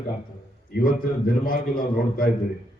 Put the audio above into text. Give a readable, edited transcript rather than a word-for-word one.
ಆಗ್ತದೆ. ಇವತ್ತಿನ ದಿನಮಾನಗಳು ನಾವು ನೋಡ್ತಾ ಇದ್ದೀವಿ.